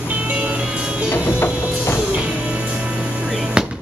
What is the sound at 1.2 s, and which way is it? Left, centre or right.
Music, left.